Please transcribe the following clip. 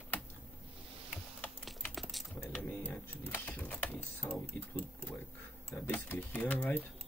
Well, let me actually show this how it would work. Basically here, right?